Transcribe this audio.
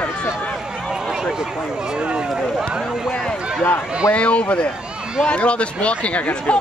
Looks like we're playing way over there. No way. Yeah, way over there. What? Look at all this walking I gotta do.